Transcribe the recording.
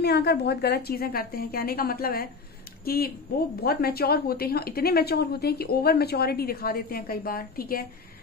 में आकर बहुत गलत चीजें करते हैं। कहने का मतलब है कि वो बहुत मैच्योर होते हैं, इतने मैच्योर होते हैं कि ओवर मैच्योरिटी दिखा देते हैं कई बार, ठीक है।